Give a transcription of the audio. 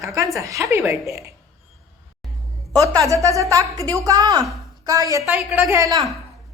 काकांचा happy birthday आहे. ओ, ताजं ताजं ताक देऊ का? का येता इकडं घ्यायला?